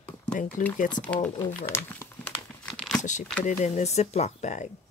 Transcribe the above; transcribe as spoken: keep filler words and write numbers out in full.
and glue gets all over. So she put it in this Ziploc bag.